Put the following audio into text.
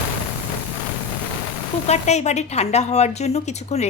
কুকারটা এবারে ঠান্ডা হওয়ার জন্য কিছুক্ষণ।